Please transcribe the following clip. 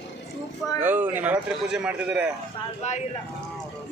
ನಿಮ್ಮ ನವರಾತ್ರಿ ಪೂಜೆ ಮಾಡ್ತಿದ್ದಾರೆ. ಪರವಾಗಿಲ್ಲ.